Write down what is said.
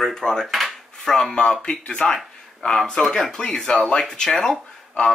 Great product from Peak Design. So again, please like the channel.